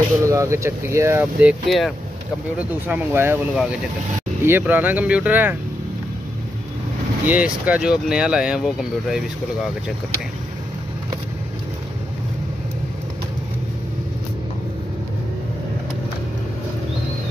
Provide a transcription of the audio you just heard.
तो लगा के चेक किया है, अब देखते हैं। कंप्यूटर दूसरा मंगवाया है, वो लगा के चेक करते हैं। ये पुराना कंप्यूटर है, ये इसका जो अब नया लाए हैं वो कंप्यूटर है, इसको लगा के चेक करते हैं।